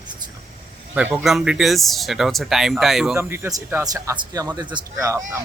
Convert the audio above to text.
ছিল। ভাই, programme details, সেটা হচ্ছে টাইমটা এবং প্রোগ্রাম ডিটেলস এটা আছে আজকে আমাদের জাস্ট।